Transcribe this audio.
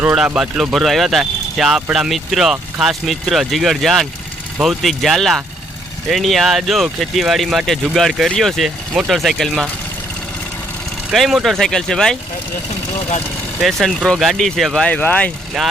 રોડા બાટલો ભરવા આવ્યા હતા, ત્યાં આપણા મિત્ર, ખાસ મિત્ર જીગર જાન ભૌતિક ઝાલા, એની આ જો ખેતીવાડી માટે જુગાડ કર્યો છે મોટરસાઇકલમાં. કઈ મોટરસાઇકલ છે ભાઈ? પેશન પ્રો ગાડી છે ભાઈ. ભાઈ.